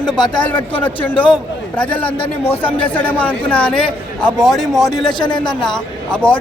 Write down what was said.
బతాయిలు పెట్టుకొని వచ్చిండు, ప్రజలందరినీ మోసం చేస్తాడేమో అనుకున్నా. అని ఆ బాడీ మాడ్యులేషన్ ఏందన్నా, ఆ బాడీ.